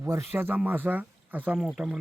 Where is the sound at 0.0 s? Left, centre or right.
Right.